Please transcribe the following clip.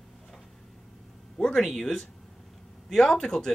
We're going to use the optical